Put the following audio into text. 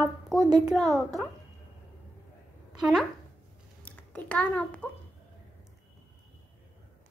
आपको दिख रहा होगा, है ना? दिखा ना आपको।